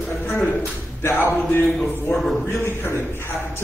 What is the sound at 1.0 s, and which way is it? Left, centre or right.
A man's voice, left.